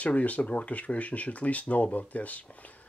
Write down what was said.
Serious about orchestration should at least know about this.